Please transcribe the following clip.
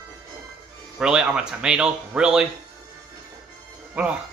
Really? I'm a tomato? Really? Ugh.